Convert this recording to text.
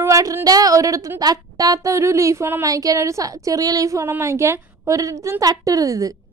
വാട്ടറിന്റെ ഒരിടത്തും തട്ടാത്ത ഒരു ലീഫ് വേണം വാങ്ങിക്കാൻ, ഒരു ചെറിയ ലീഫ് വേണം വാങ്ങിക്കാൻ, ഒരിടത്തും തട്ടരുത് ഇത്.